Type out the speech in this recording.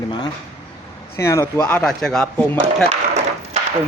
ဒီမှာဆင်းရတော့ သူကအားသာချက်ကပုံမှန်ထက်ပုံ